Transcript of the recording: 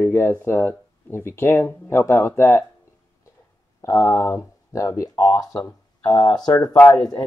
You guys, if you can, help out with that. That would be awesome. Certified is